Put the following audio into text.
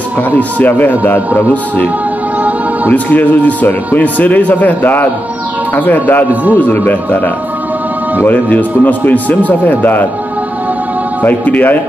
Esclarecer a verdade para você. Por isso que Jesus disse, olha, conhecereis a verdade, a verdade vos libertará. Glória a Deus. Quando nós conhecemos a verdade, vai criar